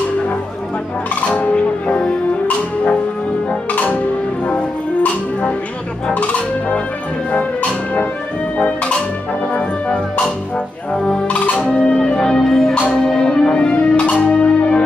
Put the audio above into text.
Otro paso.